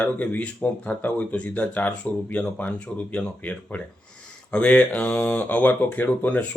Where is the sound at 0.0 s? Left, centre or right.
Centre.